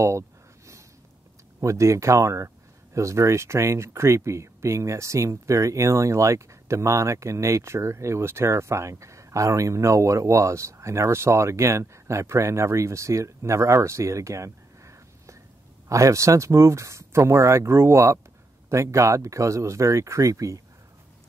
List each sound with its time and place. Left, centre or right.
1.6 s speech: right